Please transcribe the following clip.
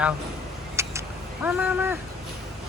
เอา มามามา